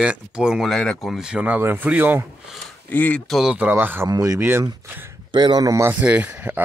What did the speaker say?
Pongo el aire acondicionado en frío y todo trabaja muy bien, pero nomás se